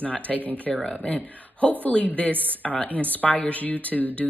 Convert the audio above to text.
Not taken care of. And hopefully this inspires you to do